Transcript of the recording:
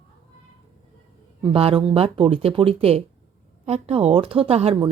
বারংবার পড়িতে পড়িতে একটা অর্থ তাহার মনে।